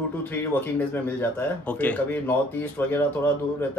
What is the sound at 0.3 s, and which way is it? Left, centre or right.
A man's voice, centre.